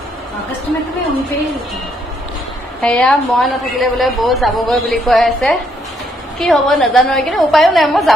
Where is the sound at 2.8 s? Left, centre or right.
Centre.